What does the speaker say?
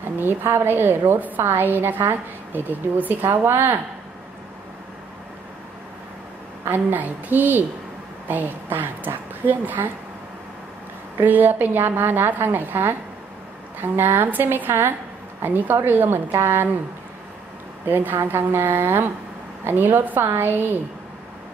อันนี้ภาพอะไรเอ่ยรถไฟนะคะเด็กๆดูสิคะว่า อันไหนที่แตกต่างจากเพื่อนคะ เรือเป็นยานพาหนะทางไหนคะ ทางน้ำใช่ไหมคะอันนี้ก็เรือเหมือนกัน เดินทางทางน้ำอันนี้รถไฟ